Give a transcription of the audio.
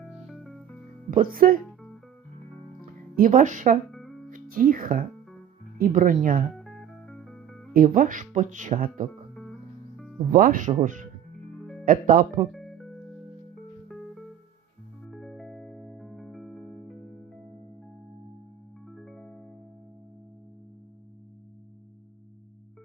Бо це і ваша втіха, і броня, і ваш початок вашого ж етапу.